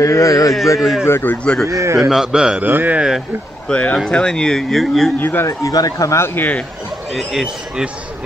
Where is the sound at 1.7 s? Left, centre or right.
Right.